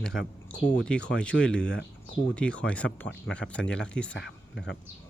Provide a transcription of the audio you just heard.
นะครับ คู่ที่คอยช่วยเหลือ คู่ที่คอย support นะครับ สัญลักษณ์ที่3นะครับ